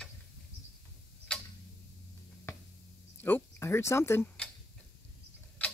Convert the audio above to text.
Oh, I heard something.